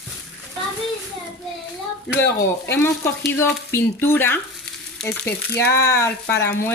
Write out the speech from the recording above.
Luego hemos cogido pintura especial para muebles.